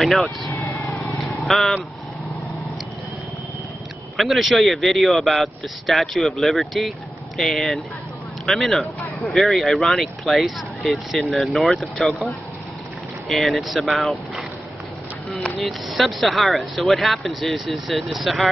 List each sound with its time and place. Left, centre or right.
0.0 s speech: centre
0.5 s vehicle: left
0.9 s vehicle: centre
4.2 s speech: centre
13.3 s speech: centre
15.6 s speech: centre